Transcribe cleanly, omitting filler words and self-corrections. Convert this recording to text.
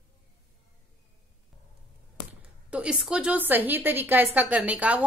तो इसको जो सही तरीका है इसका करने का, वो